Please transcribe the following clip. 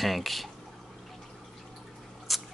Tank.